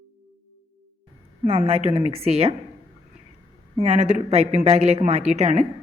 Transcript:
നന്നായിട്ടൊന്ന് മിക്സ് ചെയ്യാം. ഞാനതൊരു പൈപ്പിംഗ് ബാഗിലേക്ക് മാറ്റിയിട്ടാണ്.